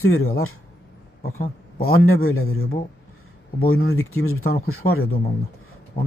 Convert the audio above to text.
Veriyorlar. Bakın bu anne böyle veriyor. Bu boynunu diktiğimiz bir tane kuş var ya dumanlı.